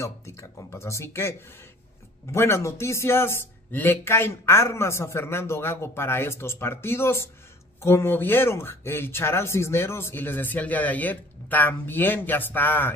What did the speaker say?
Óptica, compas. Así que, buenas noticias, le caen armas a Fernando Gago para estos partidos. Como vieron, el Charal Cisneros, y les decía el día de ayer, también ya está.